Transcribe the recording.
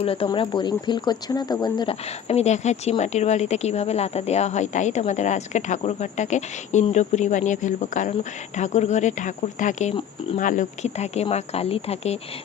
তোমরা boring feel করছো না তো বন্ধুরা? আমি দেখাচ্ছি মাটির বাড়িতে কীভাবে লাতা দেওয়া হয়। তাই তোমাদের আজকে ঠাকুর ঘরটাকে ইন্দ্রপুরী বানিয়ে ফেলবো, কারণ ঠাকুর ঘরে ঠাকুর থাকে, মা লক্ষ্মী থাকে, মা কালী থাকে।